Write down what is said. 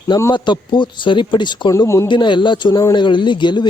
ನಮ್ಮ ತಪ್ಪು ಸರಿಪಡಿಸಿಕೊಂಡು ಮುಂದಿನ ಎಲ್ಲ ಚುನಾವಣೆಗಳಲ್ಲಿ ಗೆಲುವಿಗೆ.